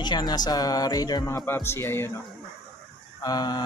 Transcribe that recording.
Siya nasa radar mga papsi, ayun o.